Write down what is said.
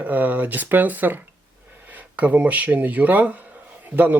Диспенсер кавомашини Юра. В даному